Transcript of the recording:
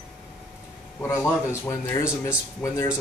What I love is when there is a